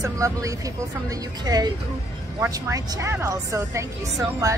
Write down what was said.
Some lovely people from the UK who watch my channel, so thank you so much.